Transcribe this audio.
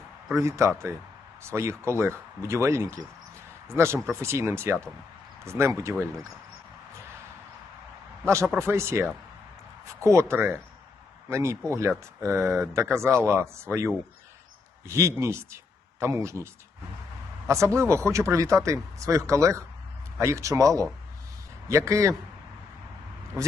Привітати своїх колег-будівельників з нашим професійним святом, з Днем будівельника. Наша професія вкотре, на мій погляд, доказала свою гідність та мужність. Особливо хочу привітати своїх колег, а їх чимало, які